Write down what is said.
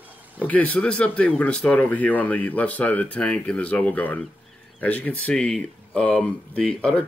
Okay, so this update we're going to start over here on the left side of the tank in the Zoa Garden. As you can see, the udder